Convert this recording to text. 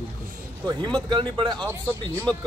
तो हिम्मत करनी पड़े, आप सब भी हिम्मत।